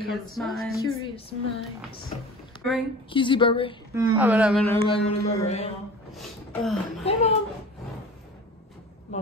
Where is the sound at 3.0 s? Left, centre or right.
Centre.